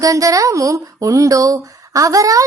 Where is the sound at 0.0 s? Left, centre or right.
Right.